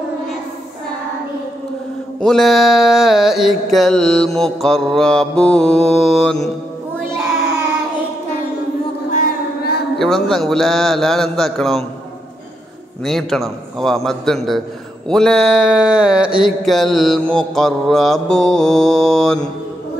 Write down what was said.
ഉലൈക്കൽ മുഖറബൂൻ. ഇവിടെ എന്താ ഉലാ എന്താക്കണം? നീട്ടണം. അവ മദ്ദുണ്ട്. ഉലൈക്കൽ മുഖറബൂൻ.